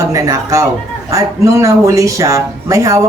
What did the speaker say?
Pagnanakaw. At nung nahuli siya, may hawak